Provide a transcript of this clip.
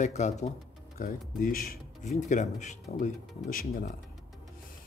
Decathlon, ok? Diz 20 gramas, está ali, não deixa enganar.